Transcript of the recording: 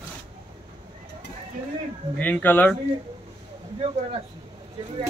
Green colour.